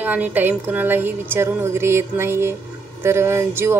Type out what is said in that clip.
आणि टाईम कोणालाही विचारून वगैरे येत नाही आहे. तर जीव.